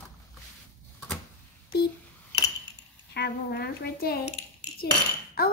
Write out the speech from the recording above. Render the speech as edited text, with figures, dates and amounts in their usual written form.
Beep. Have a wonderful day. You too. Oh.